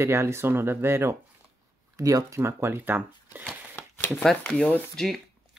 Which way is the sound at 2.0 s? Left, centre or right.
Right.